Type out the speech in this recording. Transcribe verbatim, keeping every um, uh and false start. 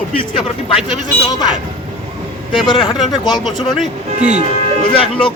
বীজ কি আবার কি বাইচে বাইচে দেওয়া যায়? তো এবারে হাটের একটা গল্প শুনোনি? কি? ওই যে এক লোক।